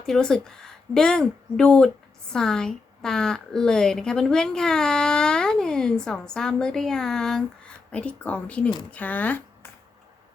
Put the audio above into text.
ที่รู้สึกดึงดูดสายตาเลยนะคะเพื่อนๆค่ะ หนึ่งสองสามเลือกได้ยัง ไปที่กองที่หนึ่งค่ะ